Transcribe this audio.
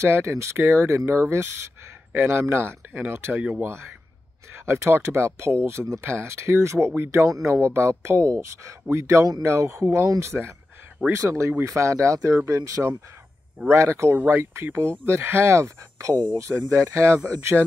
And scared and nervous, and I'm not, and I'll tell you why. I've talked about polls in the past. Here's what we don't know about polls. We don't know who owns them. Recently, we found out there have been some radical right people that have polls and that have agendas.